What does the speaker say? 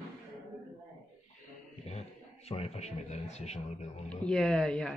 Yeah. Sorry if I should make that incision a little bit longer. Yeah.